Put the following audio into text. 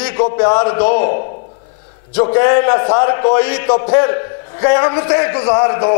को प्यार दो, झुके न सर कोई तो फिर कयामतें गुजार दो।